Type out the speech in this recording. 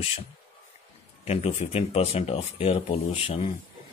10 to 15% of air pollution.